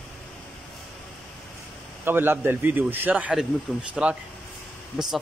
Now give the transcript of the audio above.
قبل لا ابدا الفيديو والشرح أريد منكم اشتراك بالصفحة.